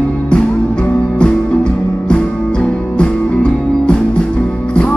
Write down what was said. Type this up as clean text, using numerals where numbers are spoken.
Kto